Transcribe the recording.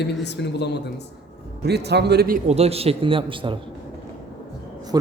Demin ismini bulamadığımız. Burayı tam böyle bir oda şeklinde yapmışlar. Full.